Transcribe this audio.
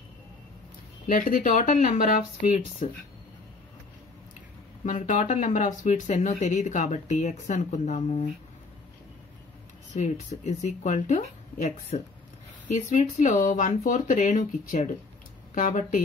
Let the total number of sweets, మనకు total number of sweets ఎన్నో తెలియదు కాబట్టి ఎక్స్ అనుకుందాము. Sweets is equal to X. ఈ స్వీట్స్లో 1/4 రేణుకి ఇచ్చాడు కాబట్టి.